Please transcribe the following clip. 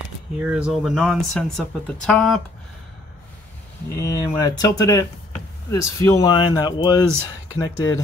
Here is all the nonsense up at the top. And when I tilted it, this fuel line that was connected